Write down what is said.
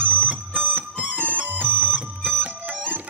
(no speech)